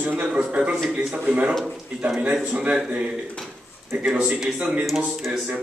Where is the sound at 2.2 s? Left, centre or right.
Right.